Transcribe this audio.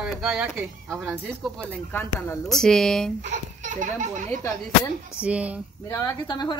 La verdad, ya que a Francisco pues le encantan las luces. Sí. Se ven bonitas, dice él. Sí. Mira, ¿verdad que está mejor?